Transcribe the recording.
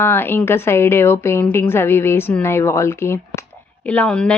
ఇంకా సైడ్ ఏవో పెయింటింగ్స్ అవి వేసి ఉన్నాయి వాల్కి. ఇలా ఉందండి.